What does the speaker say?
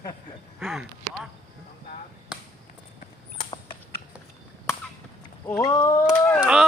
โอ้ย